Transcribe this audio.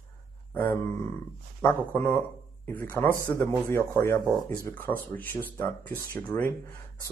Lákọ̀ọ́kọ́ náà, if you cannot see the movie Ọkọ Ìyábọ̀, it's because we choose that peace should reign. So.